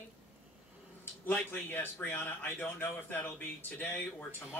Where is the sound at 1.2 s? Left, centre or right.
Left.